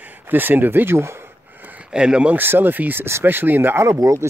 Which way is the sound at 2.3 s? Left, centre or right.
Right.